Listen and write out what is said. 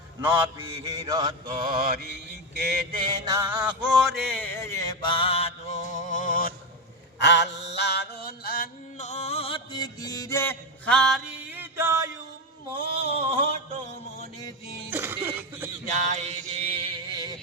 নবীর তরিকে যে না করে ইবাদত, আল্লাহর লানত গিরে খারিজ উম্মত, মনে জিন্দেগি যায় রে।